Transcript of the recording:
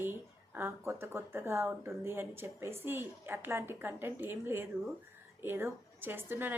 కొత్త కొత్తగా ఉంటుంది అని చెప్పేసి అట్లాంటి కంటెంట్ ఏం లేదు, ఏదో చేస్తున్నాను.